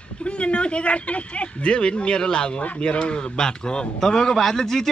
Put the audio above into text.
जे भए पनि मेरो लागो, मेरो बाटको। तपाईँको भातले जित्यो।